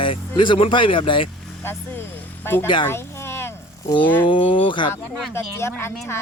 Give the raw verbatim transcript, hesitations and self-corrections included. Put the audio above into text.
หรือสมุนไพรแบบใด ก็ซื้อใบ ทุกอย่าง ตะไคร้แห้ง โอ้ครับ ผักกูดกระเจี๊ยบอัญชัน